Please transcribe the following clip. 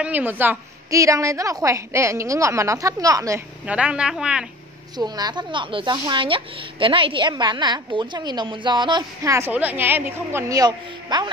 Nghìn một giò. Kỳ đang lên rất là khỏe. Đây là những cái ngọn mà nó thắt ngọn rồi, nó đang ra hoa này, xuống lá thắt ngọn rồi ra hoa nhá. Cái này thì em bán là 400.000 đồng một giò thôi. Hà số lượng nhà em thì không còn nhiều. Bác.